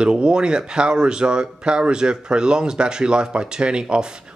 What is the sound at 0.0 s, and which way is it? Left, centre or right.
Speech, centre.